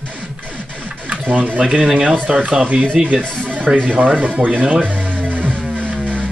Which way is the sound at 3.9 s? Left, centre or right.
Right.